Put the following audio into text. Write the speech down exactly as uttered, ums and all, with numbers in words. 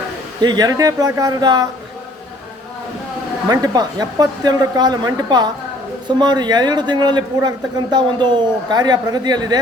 ಈ ಎರಡನೇ ಪ್ರಾಕಾರದ ಮಂಟಪ, ಎಪ್ಪತ್ತೆರಡು ಕಾಲ ಮಂಟಪ ಸುಮಾರು ಎರಡು ತಿಂಗಳಲ್ಲಿ ಪೂರಾಗ್ತಕ್ಕಂಥ ಒಂದು ಕಾರ್ಯ ಪ್ರಗತಿಯಲ್ಲಿದೆ.